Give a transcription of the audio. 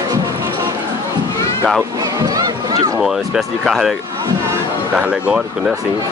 Carro, tipo uma espécie de carro alegórico, né? Assim,